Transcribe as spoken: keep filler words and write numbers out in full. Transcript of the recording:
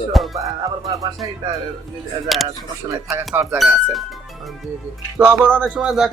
আবার বা- বাসায় তা- সমস্যা নাই, থাকা খাওয়ার জায়গা আছে। জি জি। তো আবার অনেক সময় দেখা।